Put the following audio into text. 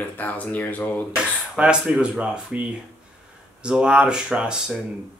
1,000 years old. Last week was rough. There was a lot of stress and